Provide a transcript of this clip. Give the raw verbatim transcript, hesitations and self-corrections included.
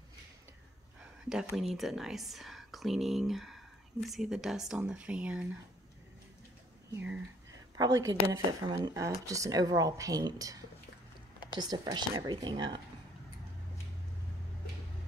Definitely needs a nice cleaning. You can see the dust on the fan here. Probably could benefit from an, uh, just an overall paint, just to freshen everything up.